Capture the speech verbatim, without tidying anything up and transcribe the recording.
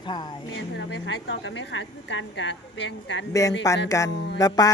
ขาย แม่นเพิ่นเอาไปขายต่อกับแม่ค้าคือกันกะแบ่งกัน แบ่งปันกันแล้วป้า